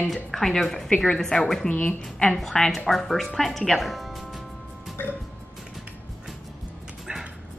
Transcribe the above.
And kind of figure this out with me and plant our first plant together.